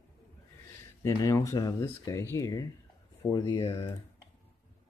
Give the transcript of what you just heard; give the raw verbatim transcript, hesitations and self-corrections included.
Then I also have this guy here for the, uh,